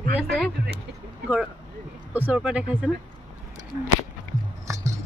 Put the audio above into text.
আছে ঘৰ ওচৰৰ পৰা দেখাইছে ন।